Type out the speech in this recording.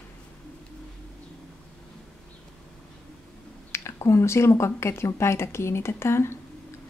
Kun silmukkaketjun päitä kiinnitetään,